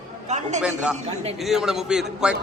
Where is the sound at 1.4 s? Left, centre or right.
Centre.